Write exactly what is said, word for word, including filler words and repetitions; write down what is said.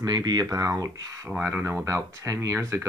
Maybe about, oh, I don't know, about ten years ago.